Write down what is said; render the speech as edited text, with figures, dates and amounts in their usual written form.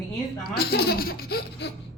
Init ang ating.